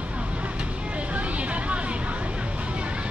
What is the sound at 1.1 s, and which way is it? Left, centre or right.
Vehicle, right.